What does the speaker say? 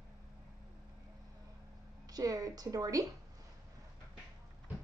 Jared Tinordi.